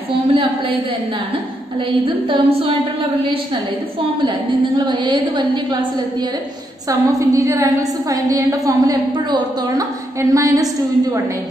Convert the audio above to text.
Formula apply ചെയ്ത് എന്നാണ്. അല്ല, ഇതും ടേംസുമായിട്ടുള്ള റിലേഷൻ അല്ല, ഇത് ഫോമുല. ഇനി നിങ്ങൾ ഏത് വലിയ ക്ലാസ്സിലെത്തിയാലും sum of interior angles find ചെയ്യേണ്ട ഫോമുല എപ്പോഴും ഓർത്തോളണം, n - 2 into 180.